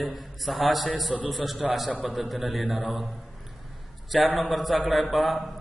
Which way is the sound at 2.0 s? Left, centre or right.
Centre.